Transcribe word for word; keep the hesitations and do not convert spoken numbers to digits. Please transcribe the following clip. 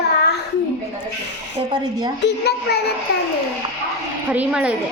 Paper ಇದೆಯಾ? ತಿನ್ನಕ್ ಬರುತ್ತಾನೆ. ಪರಿಮಳ ಇದೆ.